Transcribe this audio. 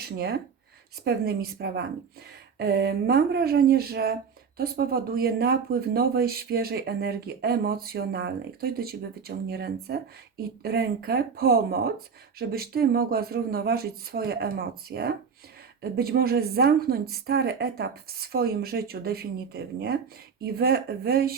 Z pewnymi sprawami. Mam wrażenie, że to spowoduje napływ nowej, świeżej energii emocjonalnej. Ktoś do Ciebie wyciągnie ręce i rękę, pomoc, żebyś Ty mogła zrównoważyć swoje emocje, być może zamknąć stary etap w swoim życiu definitywnie i wejść.